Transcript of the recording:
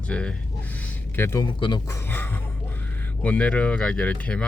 이제 개도 묶어놓고 못 내려가게 이렇게.